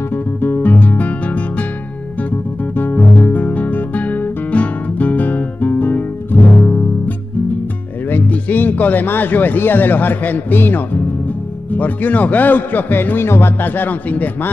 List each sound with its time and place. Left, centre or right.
0.1 s music: left
2.7 s guitar: left
8.1 s a man's voice: left